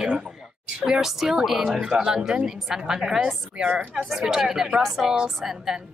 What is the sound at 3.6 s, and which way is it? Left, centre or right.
Speech, right.